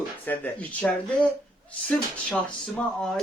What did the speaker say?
Sen de. İçeride sırf şahsıma ait.